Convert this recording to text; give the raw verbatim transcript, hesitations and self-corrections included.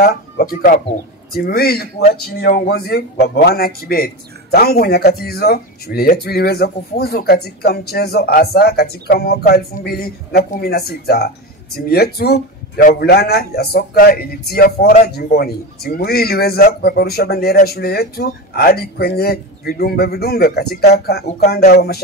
Wa kikapu. Timu hii ilikuwa chini ya uongozi wa Bwana Kibet. Tangu nyakati hizo shule yetu iliweza kufuzu katika mchezo hasa katika mwaka elfu mbili na kumi na sita. Timu yetu ya wavulana ya soka ilitia fora jimboni. Timu hii iliweza kupeperusha bendera ya shule yetu hadi kwenye vidumbe vidumbe katika ukanda wa.